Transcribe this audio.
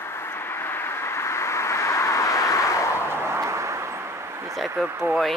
He's a good boy.